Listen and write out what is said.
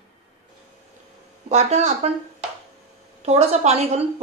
वाटण आपण थोडंसं पाणी घालून.